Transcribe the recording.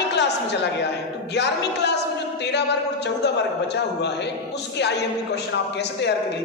Class में चला गया है। तो 11वीं क्लास में जो 13 वर्ग और 14 वर्ग बचा हुआ है उसके आईएमपी क्वेश्चन आप कैसे तैयार कर लीजिए।